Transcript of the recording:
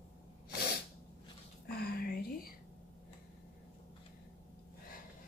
Alrighty.